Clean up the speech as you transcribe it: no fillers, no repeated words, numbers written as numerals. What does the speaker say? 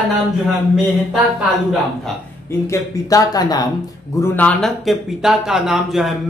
नाम जो है मेहता कालूराम था। इनके पिता का नाम, गुरु नानक के पिता का नाम जो है